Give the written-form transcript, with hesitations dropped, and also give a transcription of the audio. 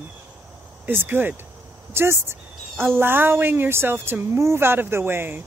is good. Just allowing yourself to move out of the way.